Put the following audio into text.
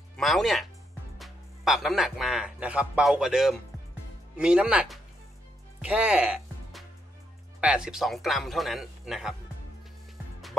เมาส์เนี่ย ปรับน้ำหนักมานะครับ เบากว่าเดิม มีน้ำหนัก แค่ 82 กรัมเท่านั้นนะครับ